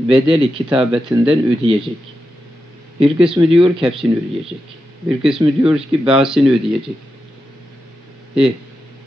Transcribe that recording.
Bedeli kitabetinden ödeyecek. Bir kısmı diyor ki hepsini ödeyecek. Bir kısmı diyor ki bazısını ödeyecek.